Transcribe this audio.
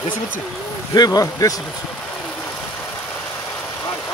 Gde si bacio? Gde, ba, gde si bacio?